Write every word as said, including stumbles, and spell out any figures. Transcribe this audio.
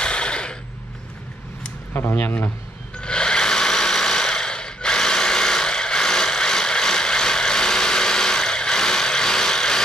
Tốc độ nhanh nè.